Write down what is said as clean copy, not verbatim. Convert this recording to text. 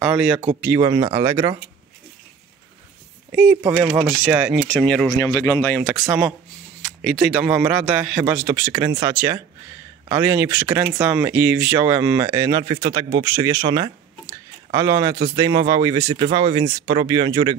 Ale ja kupiłem na Allegro. I powiem wam, że się niczym nie różnią, wyglądają tak samo. I tutaj dam wam radę, chyba że to przykręcacie. Ale ja nie przykręcam i wziąłem, najpierw to tak było przywieszone, ale one to zdejmowały i wysypywały, więc porobiłem dziury.